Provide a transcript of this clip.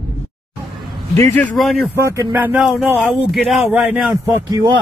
Do you just run your fucking mouth? No, I will get out right now and fuck you up.